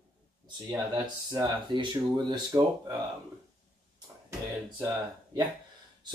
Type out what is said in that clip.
So yeah, that's the issue with this scope. Yeah.